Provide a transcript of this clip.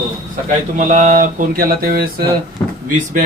सकाळी तुम्हाला फोन केला त्यावेळेस 20 बॅग.